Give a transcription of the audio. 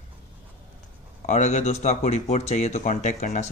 और अगर दोस्तों आपको रिपोर्ट चाहिए तो कांटेक्ट करना।